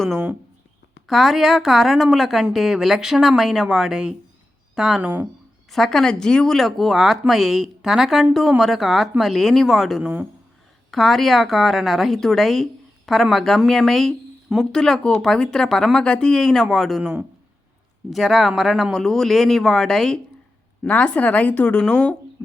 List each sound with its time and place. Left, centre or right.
1.0 s speech: centre
5.7 s speech: centre
17.0 s a man's voice: centre
18.1 s speech: centre
20.8 s a woman's voice: centre